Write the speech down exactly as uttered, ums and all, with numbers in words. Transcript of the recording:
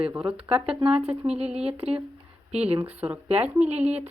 Сиворотка п'ятнадцять мілілітрів, пілінг сорок п'ять мілілітрів.